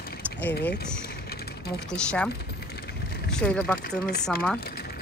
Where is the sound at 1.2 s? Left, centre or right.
Left.